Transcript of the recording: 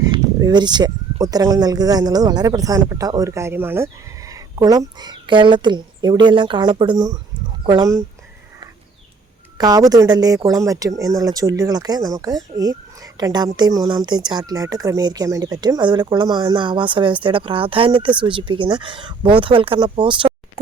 വിവരിച്ച് ഉത്തരങ്ങൾ നൽകുക എന്നുള്ളത് വളരെ പ്രധാനപ്പെട്ട ഒരു കാര്യമാണ്. കുളം കേരളത്തിൽ എവിടെയെല്ലാം കാണപ്പെടുന്നു, കുളം കാവ് തീണ്ടല്ലേ കുളം വറ്റും എന്നുള്ള ചൊല്ലുകളൊക്കെ നമുക്ക് ഈ രണ്ടാമത്തെയും മൂന്നാമത്തെയും ചാർട്ടിലായിട്ട് ക്രമീകരിക്കാൻ വേണ്ടി പറ്റും. അതുപോലെ കുളം എന്ന ആവാസ വ്യവസ്ഥയുടെ പ്രാധാന്യത്തെ സൂചിപ്പിക്കുന്ന ബോധവൽക്കരണ പോസ്റ്റർ.